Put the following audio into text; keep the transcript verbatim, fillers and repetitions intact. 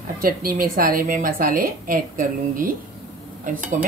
अब चटनी में सारे मैं मसाले ऐड कर लूँगी और इसको मैं।